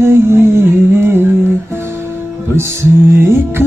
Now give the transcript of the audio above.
ये, बस एक।